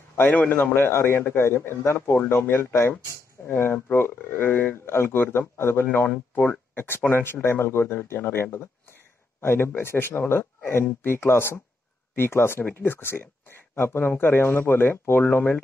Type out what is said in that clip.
അതിനു മുന്നേ നമ്മൾ അറിയേണ്ട കാര്യം എന്താണ് polynomial time algorithm, അതുപോലെ non exponential time algorithm പറ്റിയാണ് അറിയേണ്ടത്. അതിന് ശേഷം നമ്മൾ NP ക്ലാസ്സും P ക്ലാസ്സിനെ പറ്റി ഡിസ്കസ് ചെയ്യാം. അപ്പോൾ നമുക്കറിയാവുന്ന പോലെ പോളിനോമിയൽ